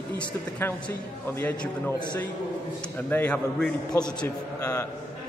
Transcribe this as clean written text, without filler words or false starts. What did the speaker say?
East of the county, on the edge of the North Sea, and they have a really positive